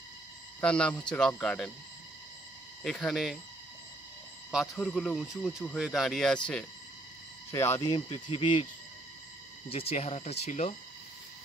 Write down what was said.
তার নাম হচ্ছে রক গার্ডেন। এখানে পাথরগুলো উঁচু উঁচু হয়ে দাঁড়িয়ে আছে। সেই আদিম পৃথিবীর যে চেহারাটা ছিল।